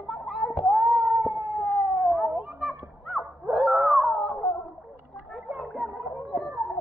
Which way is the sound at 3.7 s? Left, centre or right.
Right.